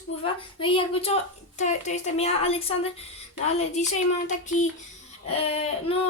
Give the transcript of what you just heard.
Pływa. No i jakby co, to jestem ja, Aleksander, no ale dzisiaj mam taki, no.